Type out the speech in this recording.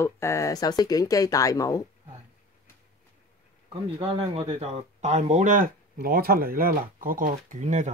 壽司卷機大模。係。咁而家咧，我哋就大模咧攞出嚟咧，嗱，嗰個卷咧就。